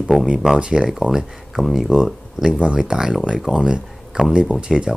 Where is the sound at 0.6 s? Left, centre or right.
Centre.